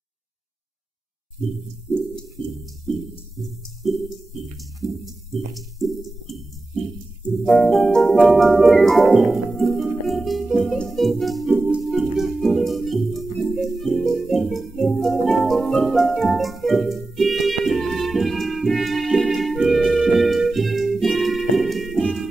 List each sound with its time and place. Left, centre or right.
1.9 s music: centre
7.2 s music: centre